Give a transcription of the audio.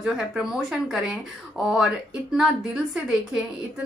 जो है प्रमोशन करें और इतना दिल से देखें,